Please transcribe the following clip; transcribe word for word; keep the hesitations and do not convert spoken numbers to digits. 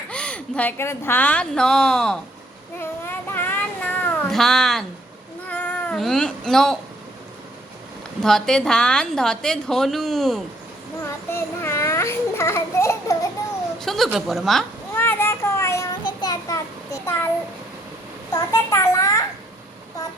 ধয়কারে ধান ন। ধান। ধান। ধান। হুম, নো। ধতে ধান, ধতে ধনু। ধতে ধান, ধতে ধনু। সুন্দর করে পড়ো মা। মা দেখো, ভাই আমাকে চেতাচ্ছে। তাল ততে তালা। ততে।